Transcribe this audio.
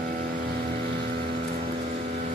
(no speech)